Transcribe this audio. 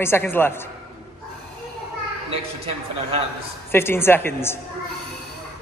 Seconds left. An extra 10 for no hands. 15 seconds.